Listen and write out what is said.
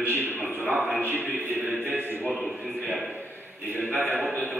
Principiu constituțional, principiul egalității votului, fiindcă egalitatea votului este